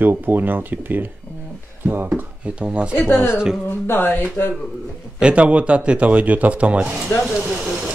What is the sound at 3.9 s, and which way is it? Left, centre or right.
Speech, left.